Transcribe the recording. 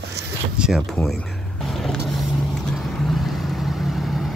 Shampooing.